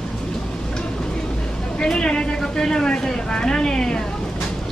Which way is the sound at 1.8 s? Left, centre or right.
Left.